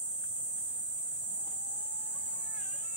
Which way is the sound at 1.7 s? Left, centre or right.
Right.